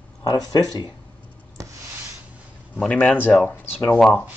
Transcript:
Out of 50. Money Manziel. It's been a while.